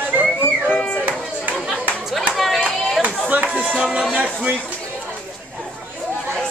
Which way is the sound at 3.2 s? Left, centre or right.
Right.